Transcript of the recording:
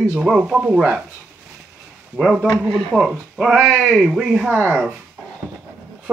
These are well bubble wrapped. Well done, Pop in the Box. Oh, hey, we have.